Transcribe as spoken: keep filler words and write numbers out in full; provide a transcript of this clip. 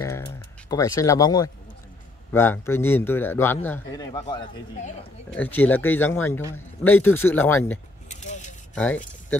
Có phải xanh lá bóng thôi? Vâng, tôi nhìn tôi đã đoán ra. Thế này bác gọi là thế gì? Chỉ là cây dáng hoành thôi. Đây thực sự là hoành này. Đấy.